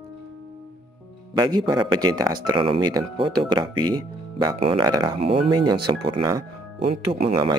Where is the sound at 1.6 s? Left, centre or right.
Centre.